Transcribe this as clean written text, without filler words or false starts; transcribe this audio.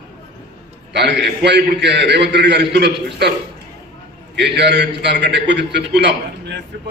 దానికి ఎక్కువ ఇప్పుడు రేవంత్ రెడ్డి గారు ఇస్తుండొచ్చు, ఇస్తారు. కేసీఆర్ ఇచ్చిన దానికంటే ఎక్కువ తెచ్చుకుందాం.